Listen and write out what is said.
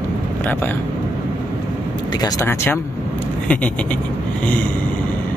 Berapa ya? 3,5 jam.